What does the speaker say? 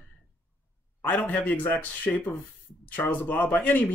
I don't have the exact shape of Charles de Blois by any